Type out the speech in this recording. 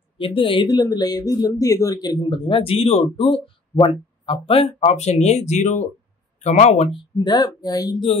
எதுலேருந்து எது வரைக்கும் இருக்குன்னு பார்த்தீங்கன்னா 0 to 1. அப்போ option A 0, 1. இந்த